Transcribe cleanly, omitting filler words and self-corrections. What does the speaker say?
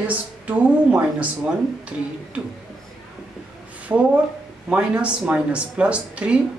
Is 2 minus 1 3 2, 4 minus minus plus 3.